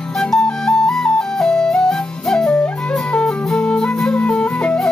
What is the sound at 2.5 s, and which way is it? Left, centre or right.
Flute, centre.